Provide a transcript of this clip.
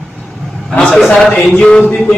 आपके साथ एनजीओ भी कोई?